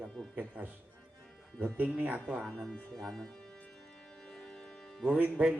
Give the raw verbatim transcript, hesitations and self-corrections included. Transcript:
બાપુ કહેતા છે, ધતિંગ નહીં, આ તો આનંદ છે, આનંદ. ગોવિંદભાઈ.